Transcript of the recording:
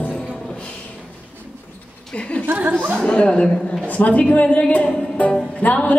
Давай, давай. Смотри-ка, моя дорогая, к нам.